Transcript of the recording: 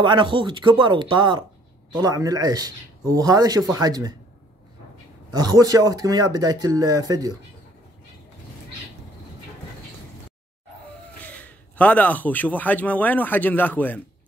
طبعا اخوه كبر وطار، طلع من العيش، وهذا شوفوا حجمه. اخوه شوفتكم اياه بداية الفيديو. هذا اخوه، شوفوا حجمه وين وحجم ذاك وين.